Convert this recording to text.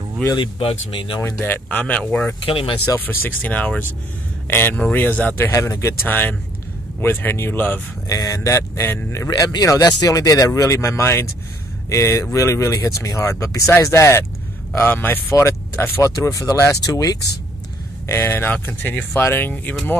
Really bugs me knowing that I'm at work killing myself for 16 hours and Maria's out there having a good time with her new love. And you know, that's the only day that really my mind, it really, really hits me hard. But besides that, I fought through it for the last 2 weeks, and I'll continue fighting even more.